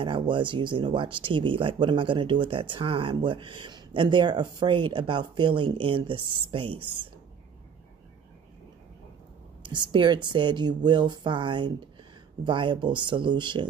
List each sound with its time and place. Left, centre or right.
0.0 s speech: right
9.6 s speech: centre